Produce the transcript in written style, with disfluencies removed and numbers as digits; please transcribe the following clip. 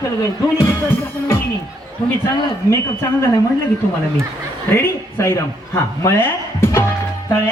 दोन्ही एकच कसं वहिनी, तुम्ही चांगला मेकअप चांगला झाला म्हटलं की तुम्हाला मी. रेडी साईराम. हा, मळ्यात तळ्यात.